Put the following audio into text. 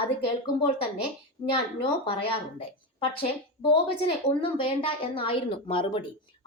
അത് കേൾക്കുമ്പോൾ തന്നെ ഞാൻ നോ പറയാറുണ്ട്. പക്ഷേ ബോബച്ചനെ ഒന്നും വേണ്ട എന്നായിരുന്നു മറുപടി.